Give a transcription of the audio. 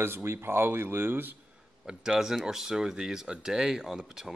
We probably lose a dozen or so of these a day on the Potomac.